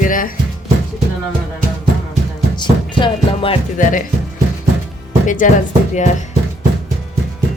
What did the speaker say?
ಚಿತ್ರಾನ್ನ ಮಾಡೋಣ ಅಂತ ಮಾಡ್ತಾ ಇದ್ದೀನಿ. ಚಿತ್ರಾನ್ನ ಮಾಡ್ತಿದ್ದಾರೆ. ಬೇಜಾರು ಅನ್ಸ್ತಿದ್ಯಾ?